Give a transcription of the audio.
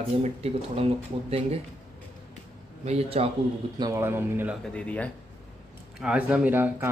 ये मिट्टी को थोड़ा हम लोग खोद देंगे। भाई ये चाकू कितना बड़ा मम्मी ने ला के दे दिया है। आज ना मेरा काम।